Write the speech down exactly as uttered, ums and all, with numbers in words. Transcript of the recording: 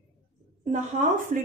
நான் ஹாஃப்.